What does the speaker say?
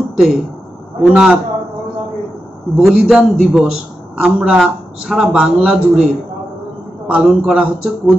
মুহূর্তে ওনার বলিদান দিবস আমরা সারা বাংলা জুড়ে পালন করা হচ্ছে।